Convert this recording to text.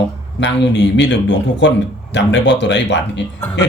นั่งอยู่นี่มีเรื่องดวงทุกคน จำได้บ่ตัวใดบัดนี้